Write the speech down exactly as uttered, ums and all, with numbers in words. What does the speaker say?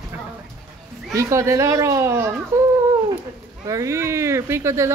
Pico de Loro! Woohoo! We're here! Pico de Loro!